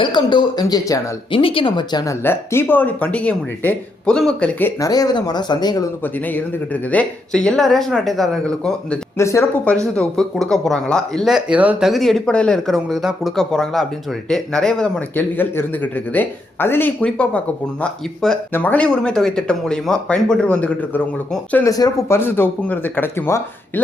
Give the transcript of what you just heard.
Welcome to MJ channel. இன்னைக்கு நம்ம சேனல்ல தீபாவளி பண்டிகையை முன்னிட்டு பொதுமக்களுக்கு நிறைய விதமான சந்தேகங்கள் வந்து பார்த்தீங்கன்னா இருந்துகிட்டு இருக்குது. ஸோ எல்லா ரேஷன் அட்டைதாரர்களுக்கும் இந்த சிறப்பு பரிசு தொகுப்பு கொடுக்க போறாங்களா, இல்லை ஏதாவது தகுதி அடிப்படையில் இருக்கிறவங்களுக்கு தான் கொடுக்க போறாங்களா அப்படின்னு சொல்லிட்டு நிறைய விதமான கேள்விகள் இருந்துகிட்டு இருக்குது. அதுலேயும் குறிப்பாக பார்க்க போகணும்னா இப்போ இந்த மகளிர் உரிமை தொகை திட்டம் மூலியமா பயன்பெற்று வந்துகிட்டு இருக்கிறவங்களுக்கும் ஸோ இந்த சிறப்பு பரிசு தொகுப்புங்கிறது கிடைக்குமா, இல்லை